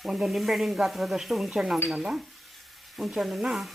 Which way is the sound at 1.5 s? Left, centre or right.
Centre.